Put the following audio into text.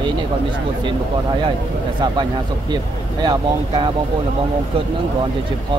នេះគាត់មានឈ្មោះសៀនមកគាត់ហើយតែសារបញ្ហាសុខភាពហើយអាបងការបងប្អូនរបស់បងគិតហ្នឹងគ្រាន់តែជាផល។